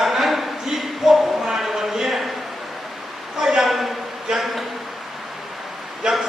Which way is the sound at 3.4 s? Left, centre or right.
Centre.